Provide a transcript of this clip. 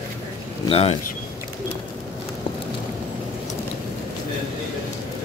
Nice.